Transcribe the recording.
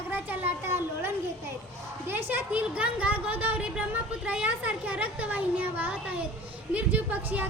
सागराच्या लाटा लोळण घेत आहेत. देशातील गंगा, गोदावरी, ब्रह्मपुत्रा यासारख्या रक्तवाहिन्या वाहत आहेत. निर्जीव पक्षी या.